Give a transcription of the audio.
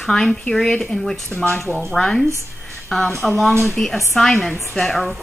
Time period in which the module runs, along with the assignments that are